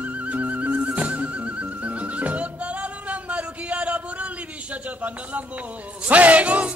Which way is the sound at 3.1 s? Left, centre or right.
Right.